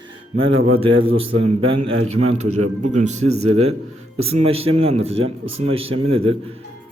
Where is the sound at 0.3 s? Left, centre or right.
Right.